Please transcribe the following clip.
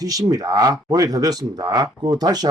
DC입니다. 보내 다 됐습니다. 다시.